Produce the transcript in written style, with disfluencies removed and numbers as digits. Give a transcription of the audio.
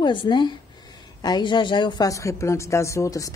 Né? Aí já já eu faço o replante das outras.